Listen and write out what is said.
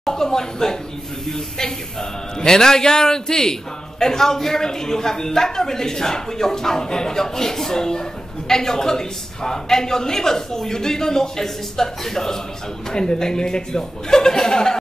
Pokemon Go. Thank you. And I guarantee. And I'll guarantee you have better relationship with your child, with your kids, and your colleagues, and your neighbors who you didn't know existed in the first place. And the landlord next door.